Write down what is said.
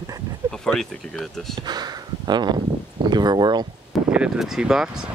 How far do you think you could hit this? I don't know. I'll give her a whirl. Get into the tee box.